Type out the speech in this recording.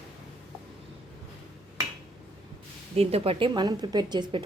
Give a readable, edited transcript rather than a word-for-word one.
దీంతో పాటు మనం ప్రిపేర్ చేసి.